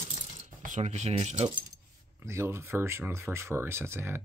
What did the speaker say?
This one continues. Oh, the old first, one of the first Ferrari sets I had.